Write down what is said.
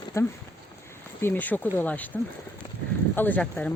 BİM'i, Şok'u dolaştım. Alacaklarımı